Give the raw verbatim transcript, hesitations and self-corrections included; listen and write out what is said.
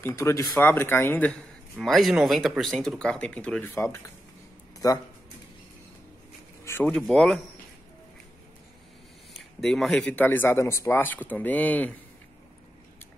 Pintura de fábrica ainda. Mais de noventa por cento do carro tem pintura de fábrica, tá? Show de bola. Dei uma revitalizada nos plásticos também.